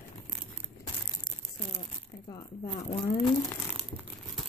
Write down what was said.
So I got that one.